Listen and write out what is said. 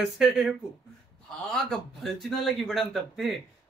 సేపు బాగా బలిచిన వాళ్ళకి ఇవ్వడం తప్పితే.